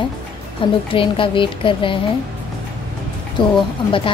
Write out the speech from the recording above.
हम लोग ट्रेन का वेट कर रहे हैं। तो हम बता।